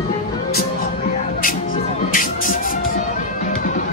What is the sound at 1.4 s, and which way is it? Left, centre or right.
Music, left.